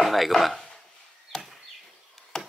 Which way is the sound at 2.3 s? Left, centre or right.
Centre.